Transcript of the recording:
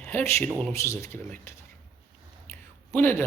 Her şeyini olumsuz etkilemektedir. Bu nedenle